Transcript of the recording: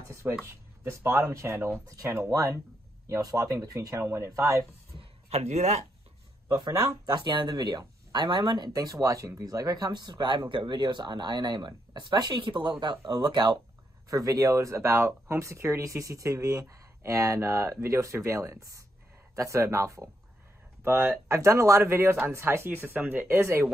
To switch this bottom channel to channel 1, you know, swapping between channel 1 and 5, how to do that. But for now, that's the end of the video. I'm Ayman, and thanks for watching. Please like, rate, comment, subscribe, and look at videos on Eye on Aiman. Especially keep a lookout for videos about home security, CCTV, and video surveillance. That's a mouthful. But I've done a lot of videos on this Hiseeu system. There is a